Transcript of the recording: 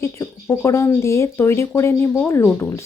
কিছু উপকরণ দিয়ে তৈরি করে নেব নুডলস।